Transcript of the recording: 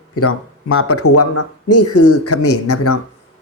พี่น้อง มาประท้วงเนาะ นี่คือเขมรนะพี่น้อง